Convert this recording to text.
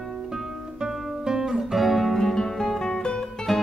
(no speech)